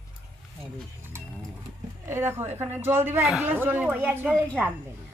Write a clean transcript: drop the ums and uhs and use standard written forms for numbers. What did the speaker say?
এই দেখো, এখানে জল দিবে, এক গ্লাস জল। এক গ্লাস লাগবে না।